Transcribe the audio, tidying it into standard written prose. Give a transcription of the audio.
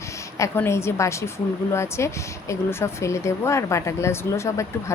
এখন এই যে বাসি ফুলগুলো আছে এগুলো সব ফেলে দেবো, আর বাটা গ্লাসগুলো সব একটু ভালো।